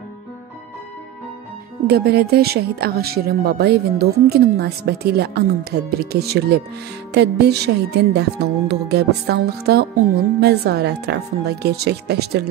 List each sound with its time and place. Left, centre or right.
1.9 s speech: right